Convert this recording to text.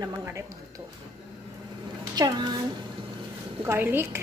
Ng mga ref to. Tiyan. Garlic.